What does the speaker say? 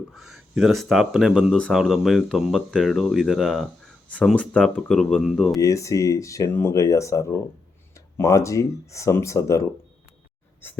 ಇದರ ಸ್ಥಾಪನೆ ಬಂದು 1992. ಇದರ ಸಂಸ್ಥಾಪಕರು ಬಂದು ಎ.ಸಿ. ಷಣ್ಮುಗಯ್ಯ ಸಾರು, ಮಾಜಿ ಸಂಸದರು.